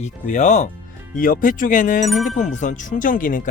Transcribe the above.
있고요. 이 옆에 쪽에는 핸드폰 무선 충전 기능까지.